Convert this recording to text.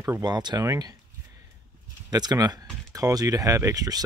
While towing, that's going to cause you to have extra